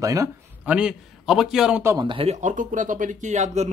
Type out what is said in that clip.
होइन? अनि अब के गरौँ त भन्दाखेरि अर्को कुरा तपाईँले के याद गर्नु।